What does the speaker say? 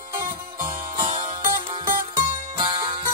(no speech)